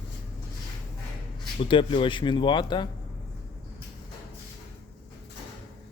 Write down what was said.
Утеплювач мінвата.